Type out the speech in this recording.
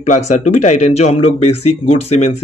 Plugs are to be tighten, जो हम लोग basic good seamanship.